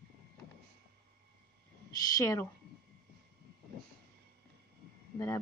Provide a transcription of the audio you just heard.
શેરો, બરાબર.